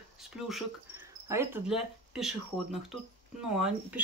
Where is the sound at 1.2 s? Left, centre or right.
Centre.